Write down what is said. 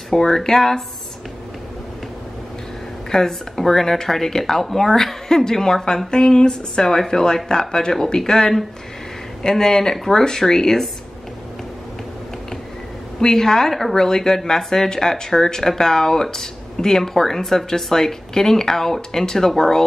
For gas, because we're gonna try to get out more and do more fun things. So I feel like that budget will be good. And then groceries. We had a really good message at church about the importance of just like getting out into the world.